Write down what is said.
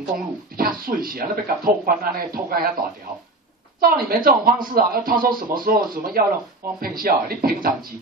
公路遐水是按呢欲共拓宽，按呢拓开遐大条。照你们这种方式啊，他说什么时候什么要用，我骗笑啊！你平常钱。